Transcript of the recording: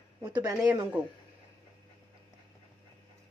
وتبقى نيه من جوه.